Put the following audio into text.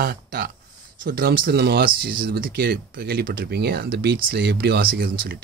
டா. ஸோ ட்ரம்ஸில் நம்ம வாசிச்சதை பற்றி கேள்விப்பட்டிருப்பீங்க, அந்த பீட்ஸில் எப்படி வாசிக்கிறதுன்னு சொல்லிட்டு.